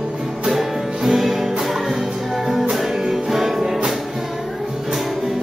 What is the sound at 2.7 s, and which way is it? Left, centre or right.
Music, centre.